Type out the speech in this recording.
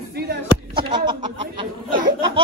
See that shit?